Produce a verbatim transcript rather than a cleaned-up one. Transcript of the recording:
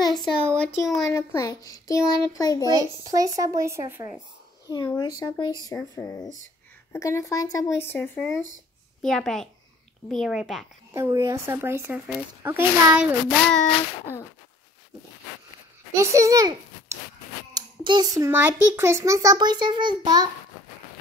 Okay, so what do you want to play? Do you want to play this? Wait, play Subway Surfers. Yeah, where's Subway Surfers? We're gonna find Subway Surfers. Be right back. Be right back. The real Subway Surfers. Okay, guys, we're back. Oh. Okay. This isn't... This might be Christmas Subway Surfers, but...